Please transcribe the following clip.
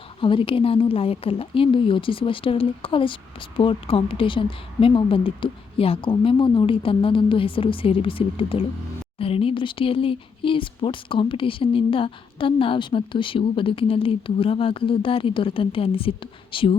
ಅವರಿಗೆ ನಾನು ಲಾಯಕ್ಕಲ್ಲ ಎಂದು ಯೋಚಿಸುವಷ್ಟರಲ್ಲಿ college sport competition memo ಬಂದಿತ್ತು. ಯಾಕೋ ಮೆಮೊ ನೋಡಿ ತನ್ನದೊಂದು ಹೆಸರು ಸೇರಿಸಿಬಿಟ್ಟಿದ್ದಳು. ಧರಣಿ ದೃಷ್ಟಿಯಲ್ಲಿ ಈ ಸ್ಪೋರ್ಟ್ಸ್ ಕಾಂಪಿಟೇಷನ್ನಿಂದ ತನ್ನ ಮತ್ತು ಶಿವು ಬದುಕಿನಲ್ಲಿ ದೂರವಾಗಲು ದಾರಿ ದೊರೆತಂತೆ ಅನ್ನಿಸಿತ್ತು. ಶಿವು.